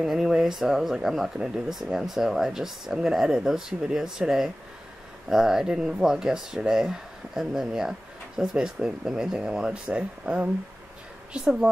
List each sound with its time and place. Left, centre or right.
0.0 s speech: centre